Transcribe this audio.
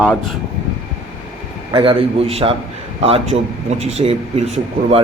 আজ 11ই বৈশাখ, আজ 25শে এপ্রিল শুক্রবার।